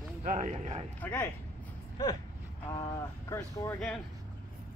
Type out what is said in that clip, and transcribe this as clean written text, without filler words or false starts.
Ay, ay, ay. Okay. Current score again.